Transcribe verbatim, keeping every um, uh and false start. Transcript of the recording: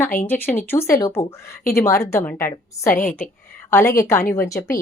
ఆ ఇంజెక్షన్ ని చూసేలోపు ఇది మారుద్దామంటాడు. సరే అయితే అలాగే కానివ్వని చెప్పి.